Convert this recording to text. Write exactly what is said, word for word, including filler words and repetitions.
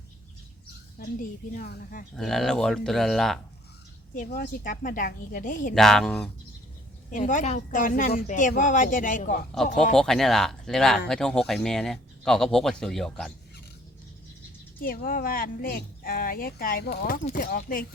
ฝันดีพี่น้องนะคะ อันนั้นแล้วบอกตัวละละ เจว่าสิกลับมาดังอีกแล้วได้เห็น ดัง เห็นว่าตอนนั้นเจว่าว่าจะได้เกาะ เอาพกหกไข่เนี่ยล่ะเรียกว่าเฮ้ยท้องหกไข่แม่เนี่ยเก้ากับหกก็ตัวเดียวกัน เจว่าว่าอันเลขเอ่อยายกายบ่ออกมันจะออกเลข